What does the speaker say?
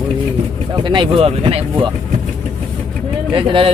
Sao cái này vừa mà cái này không vừa. Đây.